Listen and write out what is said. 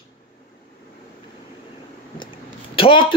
Talk to